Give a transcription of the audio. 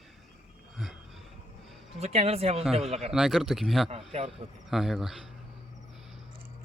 तुमचा कॅमेराच ह्या बाजूला, त्या बाजूला करा. नाही, करतो की मी. हां. हां, त्यावर करतो. हां, हे बघा.